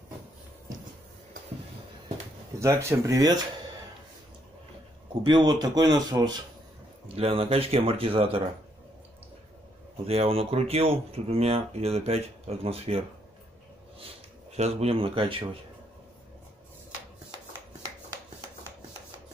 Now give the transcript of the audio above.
Итак, всем привет. Купил вот такой насос для накачки амортизатора. Вот я его накрутил, тут у меня где-то 5 атмосфер. Сейчас будем накачивать.